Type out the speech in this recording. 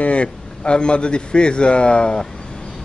Arma da difesa.